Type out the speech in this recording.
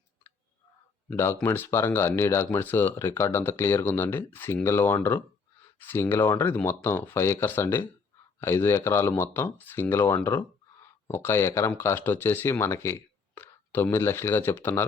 Documents పరంగా అన్ని documents record అంతా క్లియర్గా ఉందండి. Single owner, single owner. ఇది మొత్తం 5 ఎకర్స్ అండి. 5 ఎకరాలు మొత్తం సింగిల్ ఓనరు. ఒక ఎకరం కాస్ట్ వచ్చేసి మనకి 9 లక్షలుగా చెప్తున్నారు.